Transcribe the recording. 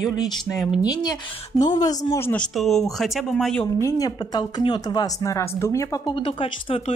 Личное мнение, но возможно, что хотя бы мое мнение подтолкнет вас на раздумья по поводу качества той